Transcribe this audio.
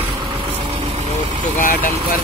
उठ चुका है डंपर।